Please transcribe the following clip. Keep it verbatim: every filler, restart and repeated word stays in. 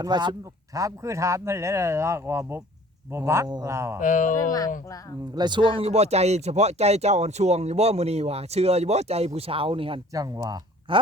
ว่า ถามถามคือถามมันแล้วเราก็ว่าบ่บ่มักเราอะ เออ บ่ได้มักลาว อืมแล้วช่วงอยู่บ่ใจเฉพาะใจเจ้าอ่อนช่วงอยู่บ่มื้อนี้ว่าเชื่ออยู่บ่ใจผู้สาวนี่หั่น จังว่า